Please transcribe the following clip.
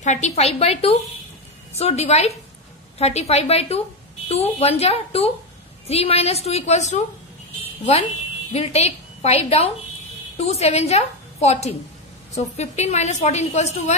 35 by 2. So divide 35 by 2, 2 1 ja 2, 3 minus 2 equals to 1. We'll take 5 down, 2 7 ja 14. So 15 minus 14 equals to 1.